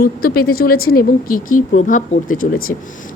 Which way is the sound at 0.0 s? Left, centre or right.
Left.